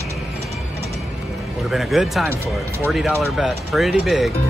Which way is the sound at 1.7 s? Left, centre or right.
Centre.